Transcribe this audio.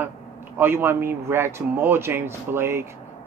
Or you want me to react to more James Blake.